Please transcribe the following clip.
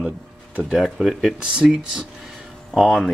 The deck, but it seats on